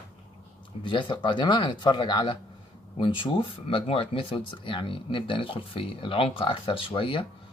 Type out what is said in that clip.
الفيديوهات القادمة هنتفرج على ونشوف مجموعة methods، يعني نبدأ ندخل في العمق أكثر شوية.